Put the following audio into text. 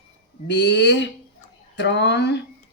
2, 3.